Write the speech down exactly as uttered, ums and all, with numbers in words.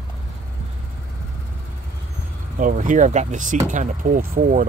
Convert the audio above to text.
Over here, I've got the seat kind of pulled forward.